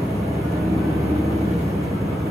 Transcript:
(no speech)